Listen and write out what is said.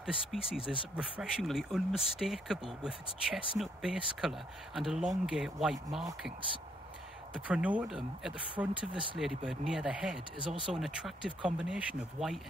This species is refreshingly unmistakable with its chestnut base colour and elongate white markings. The pronotum at the front of this ladybird near the head is also an attractive combination of white